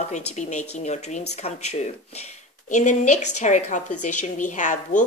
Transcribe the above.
Going to be making your dreams come true. In the next tarot card position, we have Will.